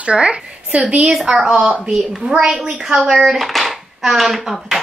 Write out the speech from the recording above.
Drawer. So these are all the brightly colored, I'll put that